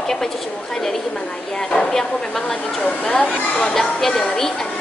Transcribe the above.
Pakai pencuci muka dari Himalaya, tapi aku memang lagi coba produknya dari.